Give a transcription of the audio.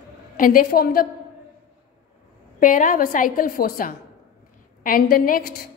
And they form the paravesical fossa. And the next